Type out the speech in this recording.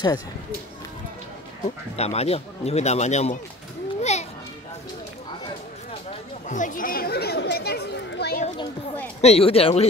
菜菜，打麻将，你会打麻将吗？不会。我觉得有点会，但是我有点不会。有点会。